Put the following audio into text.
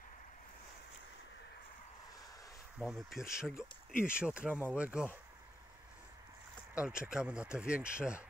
Mamy pierwszego jesiotra małego, ale czekamy na te większe.